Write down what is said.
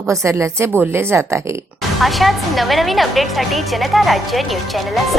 पसरल्याचे बोलले जात आहे. अशाच नवनवीन अपडेटसाठी जनता राज्य न्यूज चॅनलला.